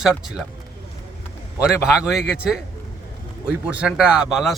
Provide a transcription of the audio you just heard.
ছিলাম, পরে ভাগ হয়ে গেছে। ওই পোর্শনটা।